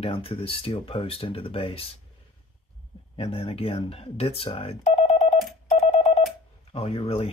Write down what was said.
Down through the steel post into the base. And then again, dit side, all you're really